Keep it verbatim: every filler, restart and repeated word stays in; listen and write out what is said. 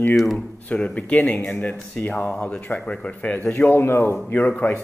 New sort of beginning, and let's see how, how the track record fares. As you all know, Euro crisis.